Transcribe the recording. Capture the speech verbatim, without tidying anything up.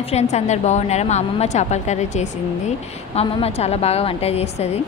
Friends అందరు బాగున్నారా? మా అమ్మమ్మ చేపల కర్రీ చేసింది. మా అమ్మమ్మ చాలా బాగా వంట చేస్తుంది.